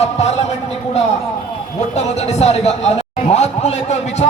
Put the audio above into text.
Parliament ని కూడా మొట్టమొదటిసారిగా మహాత్ముల యొక్క విచార.